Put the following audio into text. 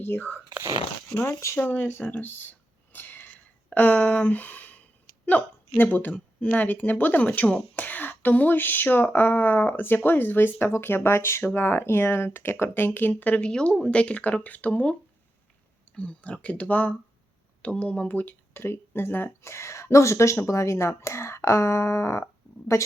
Їх бачили зараз. Ну, не будемо, навіть не будемо. Чому? Тому що з якоїсь з виставок я бачила таке коротеньке інтерв'ю декілька років тому, роки два тому, мабуть, три, не знаю. Ну, вже точно була війна. Бачила.